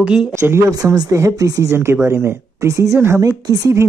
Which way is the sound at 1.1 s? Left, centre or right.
Right.